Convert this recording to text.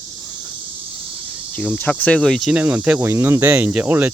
지금 착색의 진행은 되고 있는데 이제 원래.